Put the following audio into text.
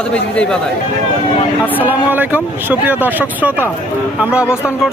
আসসালামু আলাইকুম সুপ্রিয় দর্শক শ্রোতা, আমরা অবস্থান করছি।